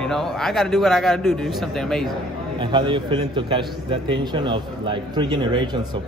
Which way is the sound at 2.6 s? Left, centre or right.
Centre.